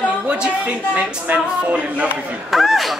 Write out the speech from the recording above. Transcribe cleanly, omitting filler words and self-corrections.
What do you think makes men fall in love with you? Or does